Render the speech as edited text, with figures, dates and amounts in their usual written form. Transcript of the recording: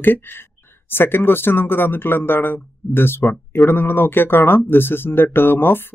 Okay, second question നമുക്ക് തന്നിട്ടുള്ള എന്താണ്? This one. ഇവിടെ നിങ്ങൾ നോക്കിയാൽ കാണാം, this is in the term of